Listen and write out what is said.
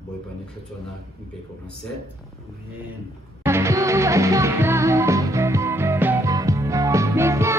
Bawipa nih thluachuahnak in pe ko hna seh. Amen.